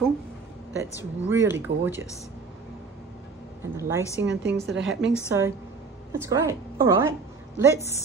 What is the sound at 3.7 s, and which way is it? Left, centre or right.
Speech, centre.